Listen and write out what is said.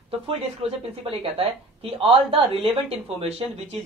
तो full disclosure principal ये कहता है कि all the relevant information which is